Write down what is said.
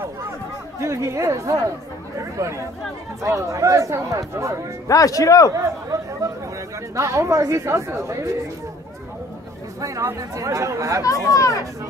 Dude, he is, huh? Everybody. Oh, I was talking about George. Nice, Cheeto. Not Omar, he's hustling, baby. He's playing offense. I haven't seen him.